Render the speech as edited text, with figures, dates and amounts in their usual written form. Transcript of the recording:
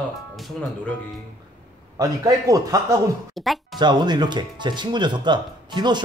엄청난 노력이. 아니 깔고 다 까고. 자, 오늘 이렇게 제 친구 녀석과 디너쇼.